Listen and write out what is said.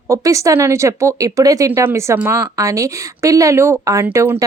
ఒప్పిస్తానని చెప్పు, ఇప్పుడే తింటాం మిస్సమ్మ అని పిల్లలు అంటూ ఉంటారు.